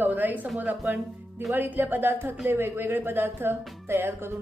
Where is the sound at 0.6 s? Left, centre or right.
Right.